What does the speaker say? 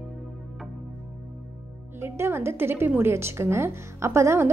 லிட்டை வந்து திருப்பி மூடி வச்சுக்கோங்க. அப்போ தான் வந்து